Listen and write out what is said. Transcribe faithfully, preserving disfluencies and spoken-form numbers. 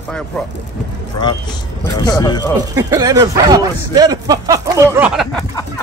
Find prop. Props. Y'all see it? That is that is.